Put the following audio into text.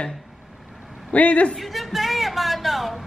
We need to. You just said, Ma, no.